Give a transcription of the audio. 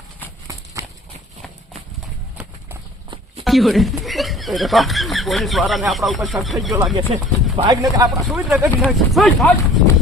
એ રકા, police વાળાને આપણા ઉપર શક થઈ ગયો લાગે છે. ભાગ ને આપણા સુવિધા કરી નાખશે. ભાગ.